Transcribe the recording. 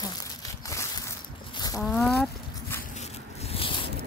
ป๊าด